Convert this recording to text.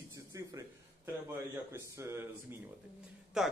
Ці цифри треба якось змінювати. Так.